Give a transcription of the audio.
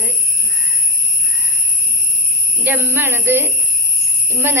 എന്റെ അമ്മയാണത്. ഉമ്മ.